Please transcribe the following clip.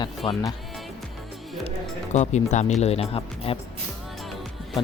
ฟอนต์นะ ก็พิมพ์ตามนี้เลยนะครับแอป ตอน